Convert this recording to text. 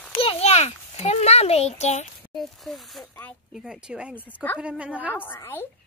Yeah. Mommy again. You got two eggs. Let's go put them in the house.